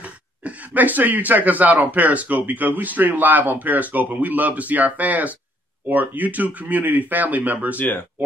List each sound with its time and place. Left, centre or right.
0.0 s speech: right
7.7 s speech: left